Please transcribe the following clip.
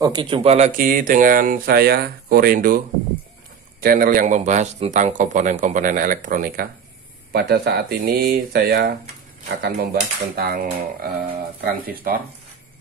Oke, jumpa lagi dengan saya Korendo, channel yang membahas tentang komponen-komponen elektronika. Pada saat ini saya akan membahas tentang transistor.